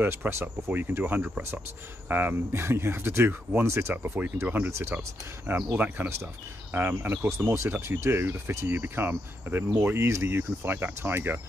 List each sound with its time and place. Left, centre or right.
0.0 s speech: right
4.6 s speech: right